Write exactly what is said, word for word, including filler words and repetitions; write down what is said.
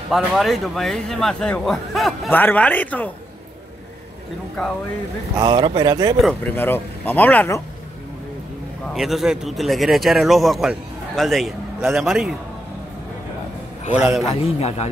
Barbarito, me dice Maceo. ¡Barbarito! Tiene un cabo ahí, Pipo. Ahora espérate, pero primero vamos a hablar, ¿no? Y entonces tú te le quieres echar el ojo a cuál? ¿Cuál de ellas? ¿La de amarillo? ¿O la de blanco? Está linda, está.